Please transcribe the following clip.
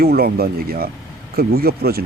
올라온다는 얘기야. 그럼 여기가 부러지는.